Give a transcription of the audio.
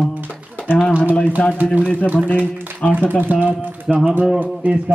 यहाँ हामीलाई साथ दिनुहुनेछ भन्ने आशाका साथ र हाम्रो यसका।